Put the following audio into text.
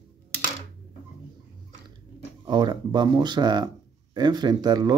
Ahora vamos a enfrentarlo.